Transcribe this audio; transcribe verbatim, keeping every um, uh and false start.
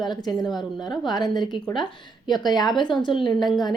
కులాలకు చెందిన వారు ఉన్నారో వారందరికీ కూడా ఈ యొక్క యాభై సంవత్సరాలు నిండంగానే.